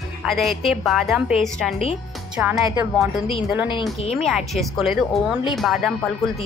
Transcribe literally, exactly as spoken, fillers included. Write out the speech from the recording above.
అదైతే బాదం పేస్ట్ అండి, చాలా అయితే బాగుంటుంది. ఇందులో నేను ఇంకేమీ యాడ్ చేసుకోలేదు, ఓన్లీ బాదం పలుకులు.